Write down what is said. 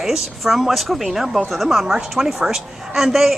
From West Covina, both of them, on March 21st, and they